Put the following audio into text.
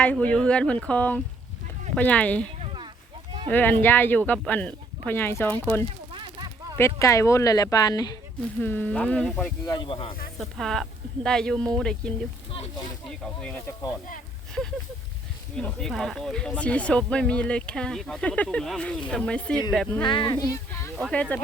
ายผู้อยู่เฮือนเพิ่นคลอง พ่อใหญ่ เอออันยายอยู่กับอันพ่อใหญ่สองคน เป็ดไก่วนเลยแหละปานนี่อื้อหือ ล้ำยังพอได้เกลืออยู่บ่ฮะ สภาพได้อยู่หมูได้กินอยู่ ต้องได้สีเขาตัวเองนะจักทอน นี่เราสีเขาตัวมัน สีชบไม่มีเลยค่ะ สีเขาตัวมันชุ่มนะมืออื่นนะ ทำไมซีดแบบนี้ โอเคจะ